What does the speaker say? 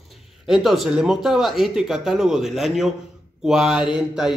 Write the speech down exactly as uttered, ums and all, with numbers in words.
Entonces, les mostraba este catálogo del año cuarenta y